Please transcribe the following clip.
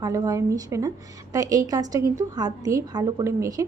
ভালোভাবে মিশবে না। তাই এই কাজটা কিন্তু হাত দিয়েই ভালো করে মেখে।